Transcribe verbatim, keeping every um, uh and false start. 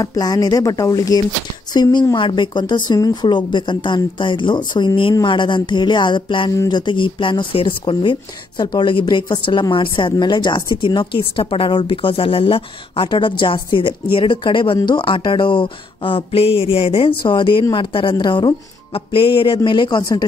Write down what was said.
Plan ಇದೆ, but ಅವಳಿಗೆ swimming ಮಾಡಬೇಕು ಅಂತ, ಸ್ವಿಮ್ಮಿಂಗ್ ಪೂಲ್ ಹೋಗ್ಬೇಕಂತ ಅಂತ ಇದ್ಲು. ಸೊ ಇನ್ನೇನು ಮಾಡೋದಂತ ಹೇಳಿ ಆ ಪ್ಲ್ಯಾನ್ ಜೊತೆಗೆ ಈ ಪ್ಲ್ಯಾನು ಸೇರಿಸ್ಕೊಂಡ್ವಿ. ಸ್ವಲ್ಪ ಅವಳಿಗೆ ಬ್ರೇಕ್ಫಾಸ್ಟ್ ಎಲ್ಲ ಮಾಡಿಸಿ ಆದಮೇಲೆ ಜಾಸ್ತಿ ತಿನ್ನೋಕ್ಕೆ ಇಷ್ಟಪಡೋಳು, because ಅಲ್ಲೆಲ್ಲ ಆಟಾಡೋದು ಜಾಸ್ತಿ ಇದೆ. ಎರಡು ಕಡೆ ಬಂದು ಆಟಾಡೋ ಪ್ಲೇ ಏರಿಯಾ ಇದೆ. ಸೊ ಅದೇನು ಮಾಡ್ತಾರಂದ್ರೆ ಅವರು ಆ ಪ್ಲೇ ಏರಿಯಾದ ಮೇಲೆ ಕಾನ್ಸಂಟ್ರೇಷನ್.